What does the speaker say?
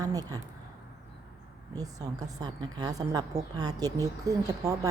านเลยค่ะ มีดสองกษัตริย์นะคะสำหรับพกพา7 นิ้วครึ่งเฉพาะใบ